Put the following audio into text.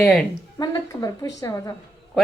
મને નથી ખબર, પૂછશો તો.